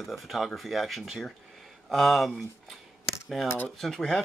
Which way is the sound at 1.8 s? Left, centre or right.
Centre.